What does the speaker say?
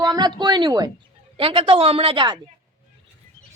હમણાં જ કોઈ નહીં હોય, એમ કરતા હું હમણાં જવા દે.